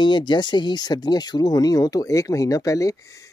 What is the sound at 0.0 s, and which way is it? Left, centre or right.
Speech, left.